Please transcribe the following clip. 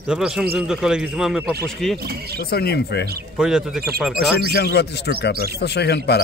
Zapraszam do kolegi, tu mamy papuszki. To są nimfy. Po ile to taka parka? 80 zł sztuka, to 160 para.